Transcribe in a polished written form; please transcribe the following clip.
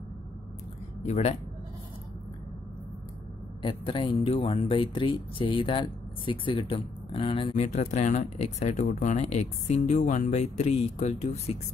ഇവിടെ എത്ര ഇൻറ്റു 1/3 ചെയ്താൽ 6 കിട്ടും? അങ്ങനെയാണെങ്കിൽ മീറ്റർ എത്രയാണ്? എക്സ് ആയിട്ട് കൂട്ടുവാണെങ്കിൽ x into 1/3 equal to 6.